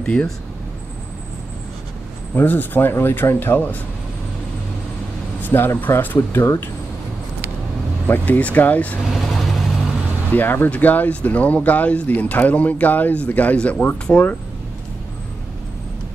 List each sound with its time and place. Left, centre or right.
0.0 s speech: centre
2.3 s speech: left
5.4 s speech: left
8.1 s speech: left
9.0 s vehicle: centre
10.3 s speech: left